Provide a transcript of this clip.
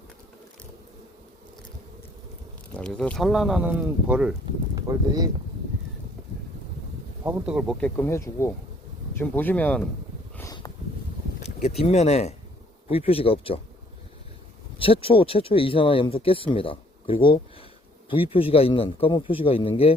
자, 그래서 산란하는 벌들이 화분떡을 먹게끔 해주고, 지금 보시면 이게 뒷면에 V 표시가 없죠. 최초의 이산화염소 가스입니다. 그리고 V 표시가 있는, 검은 표시가 있는 게